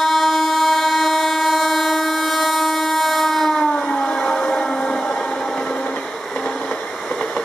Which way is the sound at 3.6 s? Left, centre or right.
Centre.